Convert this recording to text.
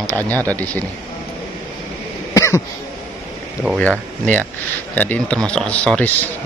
Angkanya ada di sini. Tuh ya, ini ya. Jadi ini termasuk aksesoris.